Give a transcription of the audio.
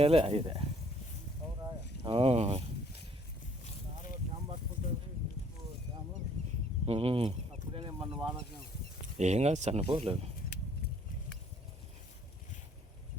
ఇది. ఏం కాదు, చనిపోలేదు.